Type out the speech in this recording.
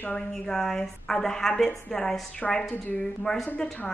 Showing you guys are the habits that I strive to do most of the time.